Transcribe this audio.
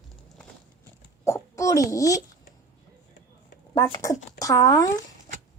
콧뿌리, 마크탕.